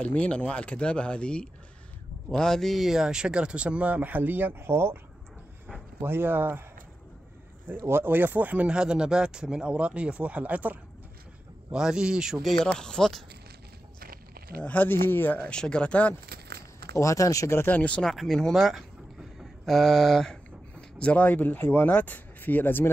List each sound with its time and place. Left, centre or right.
0.0 s speech: left; by 4.9 s right
5.9 s speech: right
7.8 s speech: right
11.7 s a man's voice: centre
12.6 s speech: centre
14.6 s speech: left
15.3 s speech: left
16.9 s speech: left
17.6 s speech: left
18.0 s speech: centre
21.0 s speech: left